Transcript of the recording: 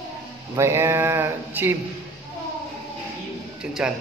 Vẽ chim trên trần.